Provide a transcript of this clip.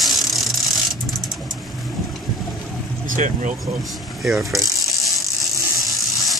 He's getting real close. Hey, our friend.